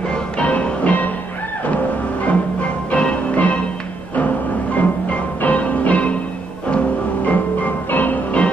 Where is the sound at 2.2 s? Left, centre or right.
Left.